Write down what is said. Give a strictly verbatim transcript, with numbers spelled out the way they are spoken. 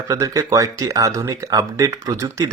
আপনাদেরকে কয়েকটি আধুনিক আপডেট প্রযুক্তি।